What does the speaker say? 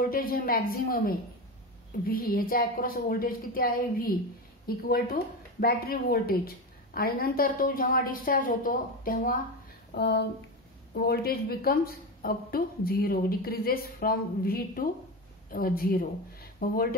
Voltage हे maximum आहे V, ह्याच्या अक्रॉस व्होल्टेज किती आहे? V equal to battery voltage. आणि नंतर तो जेव्हा डिस्चार्ज होतो तेव्हा voltage becomes up to zero, decreases from V to zero. Voltage.